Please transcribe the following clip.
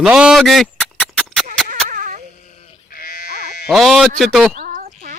Nogi! Chodźcie tu!